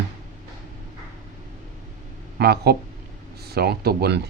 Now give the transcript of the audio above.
มาครบ 2 ตัวบน